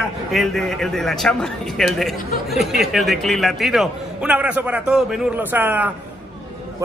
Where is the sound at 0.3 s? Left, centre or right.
Centre.